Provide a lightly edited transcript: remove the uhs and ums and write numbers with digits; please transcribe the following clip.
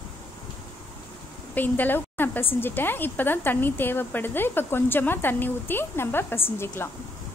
இப்போ இந்த அளவுக்கு நான் பிசைஞ்சிட்டேன். இப்போ தான் தண்ணி தேவைப்படுது. இப்போ கொஞ்சமாக தண்ணி ஊற்றி நம்ம பிசைஞ்சிக்கலாம்.